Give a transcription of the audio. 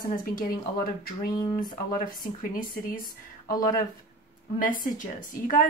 Has been getting a lot of dreams, a lot of synchronicities, a lot of messages. You guys